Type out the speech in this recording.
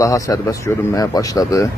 Daha sərbəst görünməyə başladı.